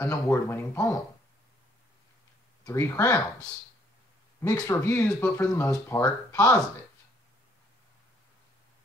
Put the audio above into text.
An award-winning poem. Three Crowns. Mixed reviews, but for the most part, positive.